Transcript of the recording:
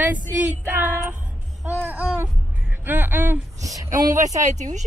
Si tard. 1, 1, 1, 1. Et on va s'arrêter où?